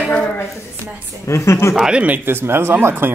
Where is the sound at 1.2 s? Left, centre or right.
Left.